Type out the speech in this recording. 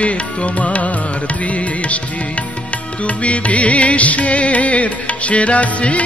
তোমার দৃষ্টি, তুমি বিশ্বের সেরা।